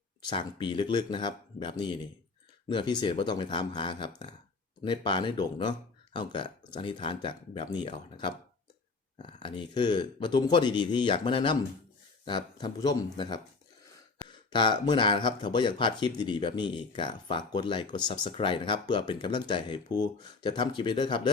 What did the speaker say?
สร้างปีลึกๆนะครับ แบบนี้นี่ เนื้อพิเศษบ่ต้องไปถามหาครับในป่าในดงเนาะเฮาก็สันนิษฐานจากแบบนี้เอานะครับ อันนี้คือวัตถุมงคลดีๆที่อยากมาแนะนำนะครับท่านผู้ชมนะครับ ถ้าเมื่อหนานะครับถ้าบ่อยากพลาดคลิปดีๆแบบนี้อีกก็ฝากกดไลค์กด Subscribe นะครับ เพื่อเป็นกำลังใจให้ผู้จะทำคลิปไปเด้อครับเด้อ